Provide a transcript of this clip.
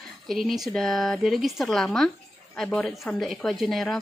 Jadi ini sudah diregister lama. I bought it from the Ecuagenera